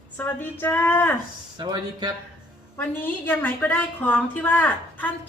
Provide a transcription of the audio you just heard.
สวัสดีจ้า สวัสดีครับ วันนี้ยายไหมก็ได้ของที่ว่าท่าน